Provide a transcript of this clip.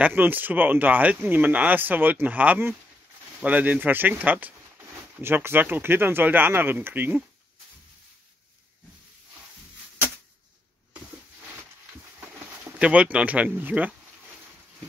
Wir hatten uns drüber unterhalten, jemand anders da wollten haben, weil er den verschenkt hat. Und ich habe gesagt, okay, dann soll der andere ihn kriegen. Der wollten anscheinend nicht mehr.